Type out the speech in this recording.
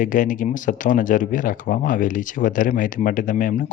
એક ગાયની કિંમત 57,000 રૂપિયા રાખવામાં આવેલી છે. વધારે માહિતી માટે તમે એમને.